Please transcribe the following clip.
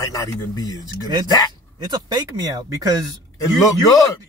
Might not even be as good as that. It's a fake me out because it looked good.